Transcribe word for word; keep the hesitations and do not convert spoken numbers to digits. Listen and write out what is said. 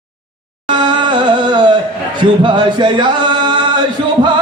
ಶುಭಾಶಯ, ಶುಭ.